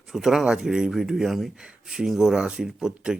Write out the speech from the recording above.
সুতরাং আজকের এই ভিডিও আমি সিংহ রাশির প্রত্যেক